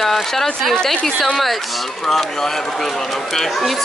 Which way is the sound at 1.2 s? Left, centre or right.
Centre.